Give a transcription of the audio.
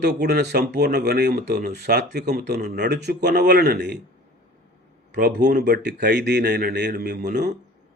కూడిన సంపూర్ణ వినయముతోను సాత్వికముతోను నడుచుకొనవలనని ప్రభువును బట్టి ఖైదీనైన నేను మిమ్మును.